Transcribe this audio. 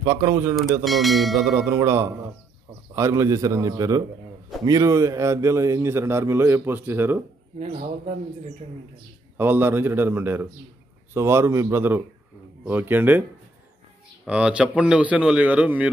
పక్కన కూర్చున్నటువంటి అతను మీ బ్రదర్, అతను కూడా ఆర్మీలో చేశారని చెప్పారు. మీరు దేనిలో ఏం చేశారండి ఆర్మీలో? ఏ పోస్ట్ చేశారు? నేను హవల్దార్ నుంచి రిటైర్మెంట్ అయ్యాను. హవల్దార్ నుంచి రిటైర్మెంట్ అయ్యారు. సో వారు మీ బ్రదరు. ఓకే అండి. చెప్పండి హుస్సేన్ వలీ గారు, మీరు.